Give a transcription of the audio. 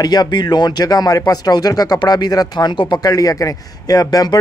या भी लोन जगह हमारे पास ट्राउज़र का कपड़ा भी ज़रा थान को पकड़ लिया करें। बैम्बर।